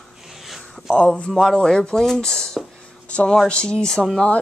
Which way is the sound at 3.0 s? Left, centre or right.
Left.